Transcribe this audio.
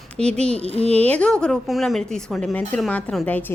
ఇది ఏదో ఒక రూపంలో మీరు తీసుకోండి, మెంతులు మాత్రం దయచేసి.